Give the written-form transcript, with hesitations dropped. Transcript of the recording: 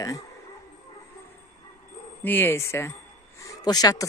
Niyeyse. Boşalttık.